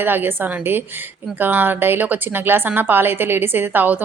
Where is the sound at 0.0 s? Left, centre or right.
Right.